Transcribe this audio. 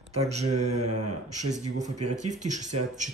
Также 6 гигов оперативки, 64.